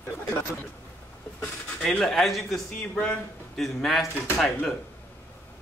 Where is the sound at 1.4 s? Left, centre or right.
Centre.